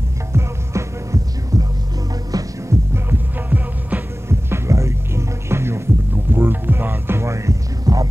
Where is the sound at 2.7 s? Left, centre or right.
Right.